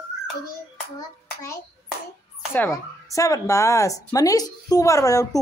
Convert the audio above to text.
3, 4, 5, 6, 7 7 बस। मनीष 2 बार बजाओ, 2।